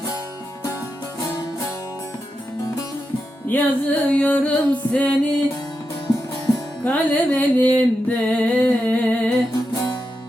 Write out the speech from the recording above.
Yazıyorum seni kalem elimde.